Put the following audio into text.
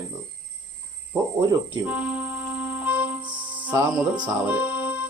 അപ്പോൾ ഒരു ഒക്ടീവ് സാ മുതൽ സാ വരെ.